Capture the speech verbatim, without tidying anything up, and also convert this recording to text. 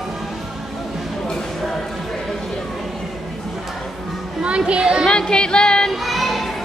Come on, Caitlin. Come on, Caitlin.